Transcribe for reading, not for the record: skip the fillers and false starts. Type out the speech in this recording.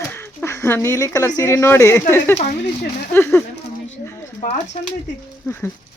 ನೀಲಿ ಕಲರ್ ಸೀರೆ ನೋಡಿ. ಕಾಂಬಿನೇಷನ್ ಭಾಳ ಚಂದ ಐತಿ.